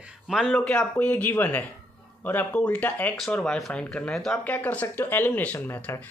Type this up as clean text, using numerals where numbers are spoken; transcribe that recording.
मान लो कि आपको ये गिवन है और आपको उल्टा x और y find करना है, तो आप क्या कर सकते हो, एलिमिनेशन मेथड।